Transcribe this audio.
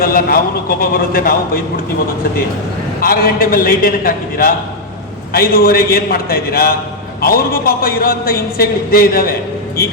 ನಾವು ಕೋಪ ಬರುತ್ತೆ, ನಾವು ಬೈದ್ಬಿಡ್ತೀವಿ ಒಂದೊಂದ್ಸತಿ. 6 ಗಂಟೆ ಮೇಲೆ ಲೈಟ್ ಏನಕ್ಕೆ ಹಾಕಿದ್ದೀರಾ, 5:30ಗೆ ಏನ್ ಮಾಡ್ತಾ ಇದ್ದೀರಾ? ಅವ್ರಿಗೂ ಪಾಪ ಇರೋಂಥ ಹಿಂಸೆಗಳು ಇದ್ದೇ ಇದ್ದಾವೆ. ಈ.